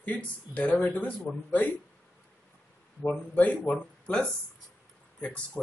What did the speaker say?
Its derivative is 1 by 1 by 1 plus x square.